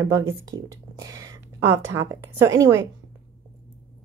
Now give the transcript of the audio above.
Bug is cute. Off topic. So anyway,